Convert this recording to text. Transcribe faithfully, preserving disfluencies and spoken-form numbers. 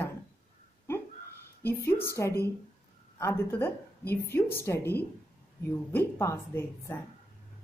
If you study, ആദ്യത്തത്, if you study, you will pass the exam.